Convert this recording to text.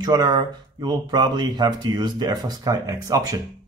Controller, you will probably have to use the FrSky X option.